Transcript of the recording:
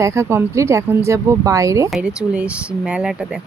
দেখা কমপ্লিট, এখন যাব বাইরে। বাইরে চলে এসেছি, মেলাটা দেখো।